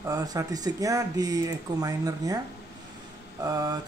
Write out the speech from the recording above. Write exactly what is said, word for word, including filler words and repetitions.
Uh, statistiknya di Echo Minernya uh,